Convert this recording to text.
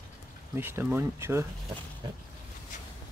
Mr. Muncher.